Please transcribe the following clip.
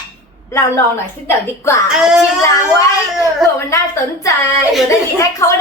เราลองหน่อยสักเดี๋ยวดีกว่า ชิมลางไว้เผื่อมันน่าสนใจเผื่อได้ react เขา